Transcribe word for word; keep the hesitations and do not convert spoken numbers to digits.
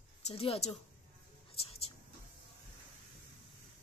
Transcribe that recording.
जल्दी आ जाओ, आ जाओ, आ जाओ।